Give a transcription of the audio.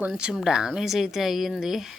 కొంచెం డ్యామేజ్ అయితే అయ్యింది.